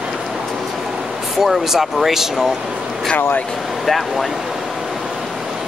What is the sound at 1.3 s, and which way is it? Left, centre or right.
Speech, centre.